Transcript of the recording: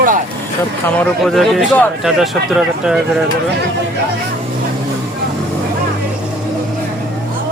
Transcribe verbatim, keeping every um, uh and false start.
সব খামার উপযোগী, ষাট হাজার সত্তর হাজার টাকা করে গরু।